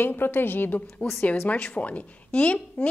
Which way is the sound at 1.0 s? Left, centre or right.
Left.